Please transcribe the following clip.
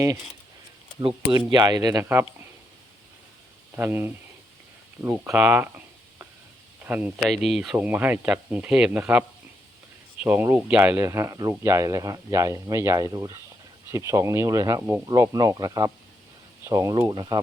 ลูกปืนใหญ่เลยนะครับ ท่าน ลูกค้า ท่านใจดีส่งมาให้จากกรุงเทพนะครับ สองลูกใหญ่เลยฮะลูกใหญ่เลยฮะใหญ่ไม่ใหญ่ดู12 นิ้วเลยฮะวงรอบนอกนะครับ สองลูกนะครับ